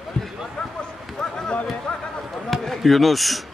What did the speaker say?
Yunus.